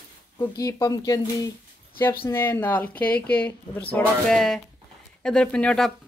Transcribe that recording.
کوکی پمکن دی چپس نے، نال کیک ہے، ادھر سوڈا پیا ہے، ادھر پنیوٹا۔